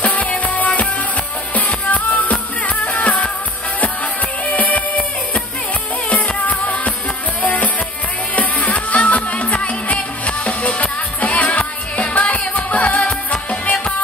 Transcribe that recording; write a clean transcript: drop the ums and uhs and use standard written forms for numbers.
ไม่มอง รอของเรา จากนี้ จะมีเรา เมื่อใจเต้นรำอยู่กลางแสงไฟไม่มัวมืดมนในฟ้า